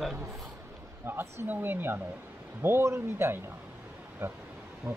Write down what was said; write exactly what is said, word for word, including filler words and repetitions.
足の上にあの、ボールみたいなが乗っ